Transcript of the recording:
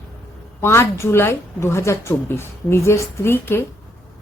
5 জুলাই 2024 নিজের স্ত্রীকে।